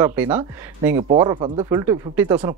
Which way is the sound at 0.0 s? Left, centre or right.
Centre.